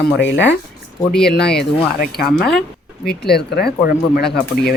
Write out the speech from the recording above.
முறையில் பொடியெல்லாம் எதுவும் அரைக்காமல் வீட்டில் இருக்கிற குழம்பு மிளகாய் பொடியை.